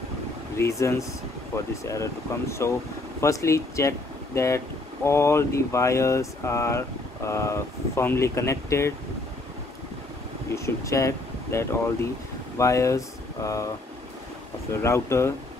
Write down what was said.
reasons for this error to come. So firstly, check that all the wires are firmly connected. You should check that all the wires of your router